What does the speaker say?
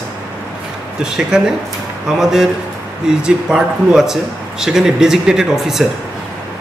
তো সেখানে আমাদের এই যে পার্টগুলো আছে, সেখানে ডেজিগনেটেড অফিসার।